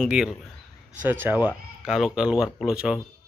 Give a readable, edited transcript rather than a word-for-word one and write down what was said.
Ongkir sejawa, kalau keluar Pulau Jawa.